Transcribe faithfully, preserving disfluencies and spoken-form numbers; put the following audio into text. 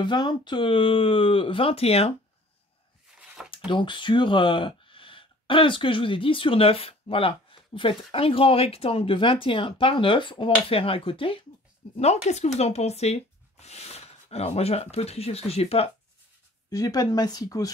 vingt, euh, vingt et un. Donc sur euh, ce que je vous ai dit, sur neuf. Voilà. Vous faites un grand rectangle de vingt et un par neuf. On va en faire un à côté. Non, qu'est-ce que vous en pensez? Alors moi, je vais un peu tricher parce que j'ai pas, j'ai pas de massicot.